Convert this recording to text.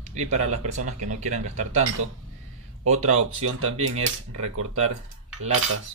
Y para las personas que no quieran gastar tanto, otra opción también es recortar latas.